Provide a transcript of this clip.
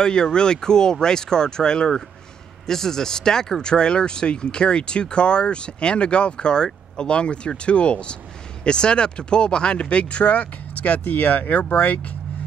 Show you a really cool race car trailer. This is a Stacker trailer, so you can carry two cars and a golf cart along with your tools. It's set up to pull behind a big truck. It's got the air brake.